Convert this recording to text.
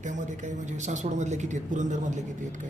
त्यामध्ये काही म्हणजे सासवडमधले किती आहेत, पुरंदरमधले किती आहेत, काय?